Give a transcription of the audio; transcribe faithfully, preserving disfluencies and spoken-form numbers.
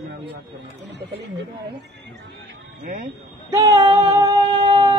हम्म।